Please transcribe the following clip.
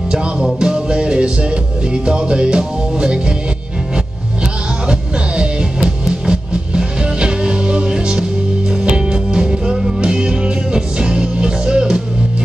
Donald Lovelady said he thought they only came out at night. Like an apparition, but real in the silver surf.